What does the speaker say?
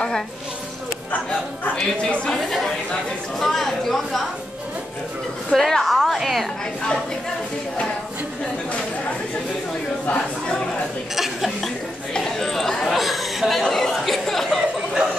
Okay. Are you tasting? Do you want gum? Put it all in. I'll take that. That tastes gross.